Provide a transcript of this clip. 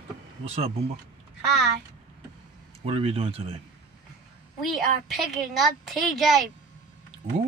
What's up, Boomba? Hi. What are we doing today? We are picking up TJ. Ooh.